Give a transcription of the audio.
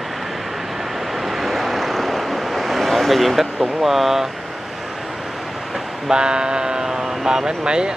Cái diện tích cũng 3 mét mấy.